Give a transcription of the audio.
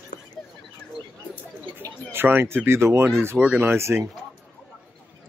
Trying to be the one who's organizing.